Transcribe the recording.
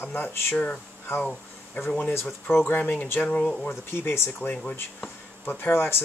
I'm not sure how everyone is with programming in general or the PBASIC language, but Parallax